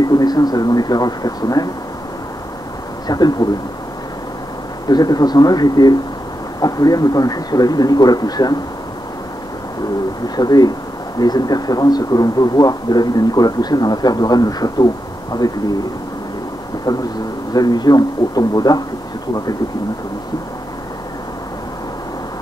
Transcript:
Connaissances, avec mon éclairage personnel, certains problèmes. De cette façon-là, j'ai été appelé à me pencher sur la vie de Nicolas Poussin. Vous savez, les interférences que l'on veut voir de la vie de Nicolas Poussin dans l'affaire de Rennes-le-Château, avec les fameuses allusions au tombeau d'Arc qui se trouve à quelques kilomètres d'ici.